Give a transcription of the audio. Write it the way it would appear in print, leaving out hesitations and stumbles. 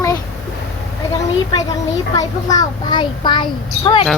เลย ไปทางนี้ไปทางนี้ไปพวกเราไปไป เพราะว่า